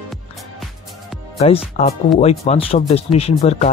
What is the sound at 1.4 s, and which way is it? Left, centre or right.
Speech, centre.